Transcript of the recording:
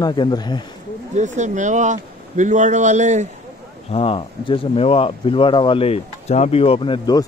के अंदर है, जैसे मेवा भीलवाड़ा वाले। हाँ, जैसे मेवा भीलवाड़ा वाले जहाँ भी हो अपने दोस्त।